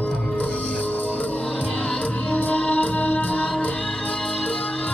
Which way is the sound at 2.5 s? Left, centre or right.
Left.